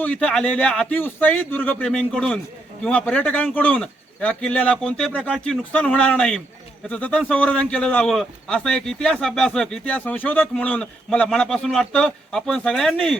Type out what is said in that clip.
इथं आलेल्या अतिउत्साही दुर्गप्रेमींकडून किंवा पर्यटकांकडून या किल्ल्याला कोणत्याही प्रकारची नुकसान होणार नाही, याचं जतन संवर्धन केलं जावं, असं एक इतिहास अभ्यासक, इतिहास संशोधक म्हणून मला मनापासून वाटतं. आपण सगळ्यांनी.